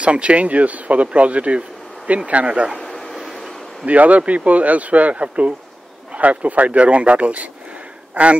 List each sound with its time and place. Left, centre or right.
0.0 s speech: right
2.8 s a sound: centre
3.8 s a man's voice: right